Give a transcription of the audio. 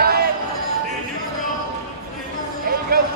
There you go.